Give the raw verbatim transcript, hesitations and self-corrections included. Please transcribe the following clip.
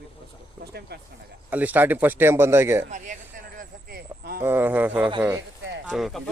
First time ಕಾಣಿಸ್ಕೊಂಡಾಗ. ಅಲ್ಲಿ starting first time ಬಂದಾಗೆ. ಹಾಂ ಹಾಂ ಹಾಂ ಹಾಂ.